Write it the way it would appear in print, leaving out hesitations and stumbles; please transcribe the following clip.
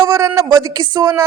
ಅವರನ್ನು ಬದುಕಿಸುವವನ.